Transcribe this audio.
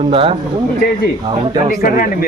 ఉందా? ఉంటే వస్తుంది.